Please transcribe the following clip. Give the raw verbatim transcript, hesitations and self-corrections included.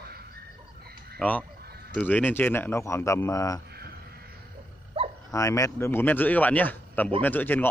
Đó, từ dưới lên trên này, nó khoảng tầm hai mét, bốn mét rưỡi các bạn nhé, tầm bốn mét rưỡi trên ngọn.